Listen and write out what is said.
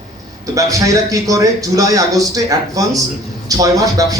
তো ব্যবসায়ীরা কি করে, জুলাই আগস্টে অ্যাডভান্স 6 মাস ব্যবসা।